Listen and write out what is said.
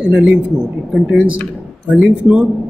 and a lymph node. It contains a lymph node.